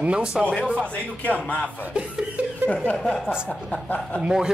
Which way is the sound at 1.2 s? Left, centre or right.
Left.